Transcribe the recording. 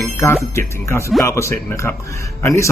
97-99%นะครับ อันที่